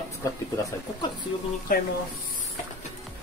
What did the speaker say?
使ってください。ここから強火に変えます。